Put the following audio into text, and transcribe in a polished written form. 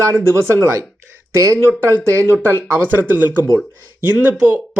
ഏതാനും ദിവസങ്ങളായി തേഞ്ഞൊട്ടൽ തേഞ്ഞൊട്ടൽ അവസരത്തിൽ നിൽക്കുമ്പോൾ ഇന്നിപ്പോൾ